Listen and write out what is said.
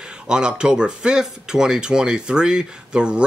On October 5th, 2023, the